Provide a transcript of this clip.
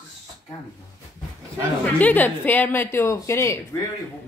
त्यही त फेयरमा त्यो के अरे।